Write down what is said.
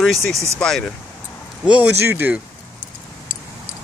360 Spyder. What would you do?